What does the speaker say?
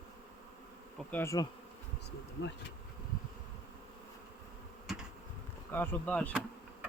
Покажу. Покажу далі.